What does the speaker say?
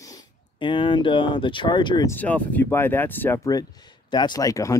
And the charger itself, if you buy that separate, that's like